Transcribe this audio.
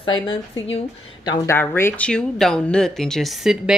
Say nothing to you. Don't direct you. Don't nothing. Just sit back.